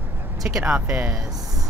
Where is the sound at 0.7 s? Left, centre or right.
Right.